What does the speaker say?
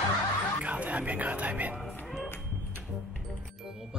看在那边，看在那边。有什么办？